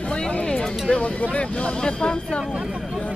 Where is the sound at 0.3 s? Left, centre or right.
Left.